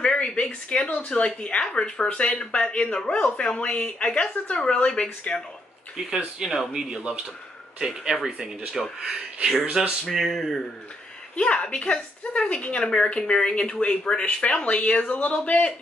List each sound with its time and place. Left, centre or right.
0.0 s a woman's voice: centre
5.9 s speech: centre
10.1 s speech: centre
11.3 s a woman's voice: left
15.1 s a woman's voice: left